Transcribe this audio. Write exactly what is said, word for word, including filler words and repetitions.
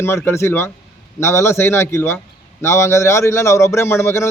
ಮಾಡಿ ಕಳಿಸಿಲ್ವಾ? ನಾವೆಲ್ಲ ಸೈನ್ ಹಾಕಿಲ್ವಾ? ನಾವು ಹಂಗಾದ್ರೆ ಯಾರು ಇಲ್ಲ, ನಾವು ಒಬ್ಬರೇ ಮಾಡ್ಬೇಕಂದ್ರೆ.